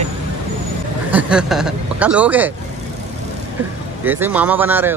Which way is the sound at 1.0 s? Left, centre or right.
Centre.